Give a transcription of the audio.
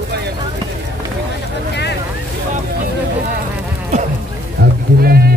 Abdullah.